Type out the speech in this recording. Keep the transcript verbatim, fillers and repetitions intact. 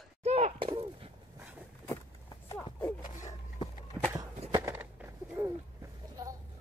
Stop. Stop.